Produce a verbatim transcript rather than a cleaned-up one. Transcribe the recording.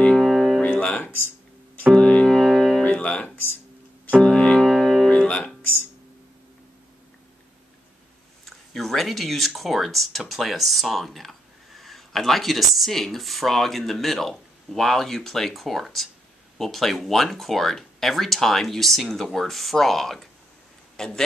Relax, play, relax, play, relax. You're ready to use chords to play a song now. I'd like you to sing Frog in the Middle while you play chords. We'll play one chord every time you sing the word frog, and then